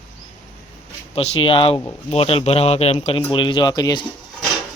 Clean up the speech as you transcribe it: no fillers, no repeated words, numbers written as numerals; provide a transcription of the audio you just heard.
પછી આ બોટલ ભરાવા કે એમ કરીને બોડેલી જવા કરીએ છીએ.